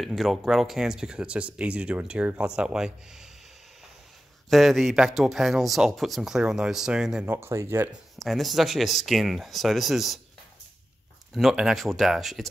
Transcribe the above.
In good old rattle cans because it's just easy to do interior parts that way. They're the back door panels. I'll put some clear on those soon. They're not cleared yet. And this is actually a skin. So this is not an actual dash. It's